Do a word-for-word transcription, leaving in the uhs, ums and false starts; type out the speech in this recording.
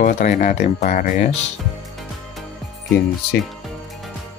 Try natin pares. fifteen.